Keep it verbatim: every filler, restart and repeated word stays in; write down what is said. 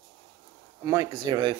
Mike zero.